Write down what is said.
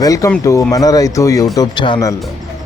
Welcome to మన రైతు YouTube channel.